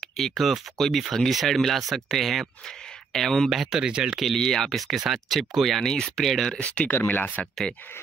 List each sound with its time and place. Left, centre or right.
0.2 s speech: centre
3.4 s speech: centre
4.1 s speech: centre
6.5 s speech: left
7.1 s speech: left